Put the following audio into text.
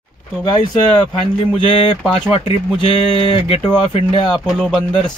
तो guys finally मुझे पांचवा ट्रिप मुझे गेटवे ऑफ इंडिया अपोलो बंदर।